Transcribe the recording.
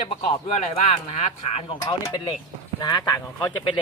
จะประกอบด้วยอะไรบ้างนะฮะฐานของเขานี่เป็นเหล็กนะฮะฐานของเขาจะเป็นเหล็ก